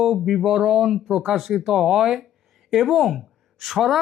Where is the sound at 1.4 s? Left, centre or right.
Centre.